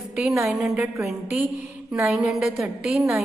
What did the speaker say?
920, 930,